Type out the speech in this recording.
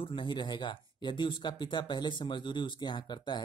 नहीं रहेगा यदि उसका पिता पहले से मजदूरी उसके यहाँ करता है।